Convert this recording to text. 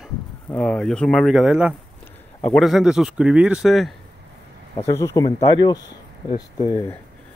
Yo soy Maverick Adela. Acuérdense de suscribirse, hacer sus comentarios.